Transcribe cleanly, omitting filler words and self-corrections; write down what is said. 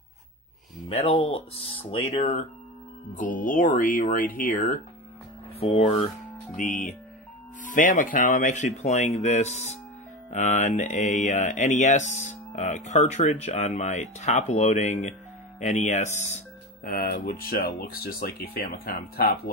Metal Slader Glory right here for the Famicom. I'm actually playing this on a NES cartridge on my top-loading NES, which looks just like a Famicom top.